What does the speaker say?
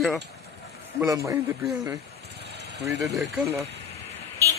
بڑا مائنڈ پیا ہے۔ ویڈیو دیکھنا۔